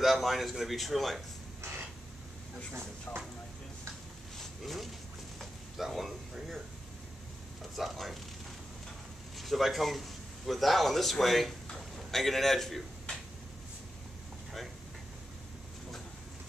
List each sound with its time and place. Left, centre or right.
0.0 s speech: centre
1.6 s a sound: right
3.1 s speech: left
4.4 s a sound: centre
7.7 s speech: centre
9.4 s a man's voice: centre